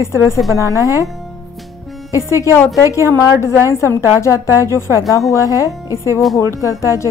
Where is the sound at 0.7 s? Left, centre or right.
Left.